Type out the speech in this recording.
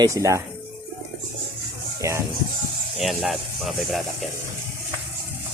Sila. Yan. Yan lahat, mga byproduct yan.